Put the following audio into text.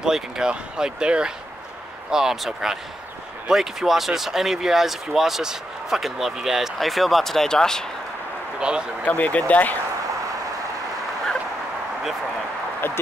Blake and Co. Like, they're, oh, I'm so proud. Blake, if you watch this, any of you guys, if you watch this, fucking love you guys. How you feel about today, Josh? He loves it. Gonna be a good day? Different one. A